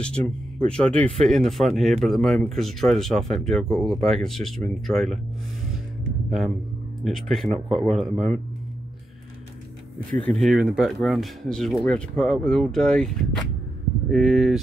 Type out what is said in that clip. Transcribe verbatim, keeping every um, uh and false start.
System, which I do fit in the front here, but at the moment, because the trailer's half empty, I've got all the bagging system in the trailer. Um, it's picking up quite well at the moment. If you can hear in the background, this is what we have to put up with all day, is